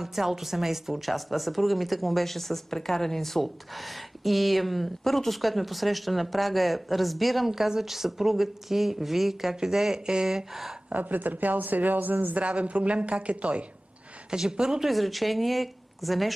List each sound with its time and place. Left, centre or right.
0.0 s speech: centre
10.9 s speech: right
14.3 s speech: centre
14.9 s speech: centre